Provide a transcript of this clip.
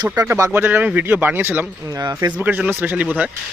ছোট্ট একটা বাগবাজারের আমি ভিডিও বানিয়েছিলাম ফেসবুকের জন্য স্পেশালি বোধহয়।